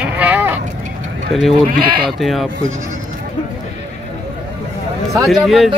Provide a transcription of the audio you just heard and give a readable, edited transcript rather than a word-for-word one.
चलिए और भी दिखाते हैं आपको जी। फिर ये।